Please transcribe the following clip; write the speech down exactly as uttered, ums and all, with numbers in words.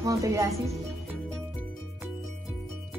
Moltes gràcies.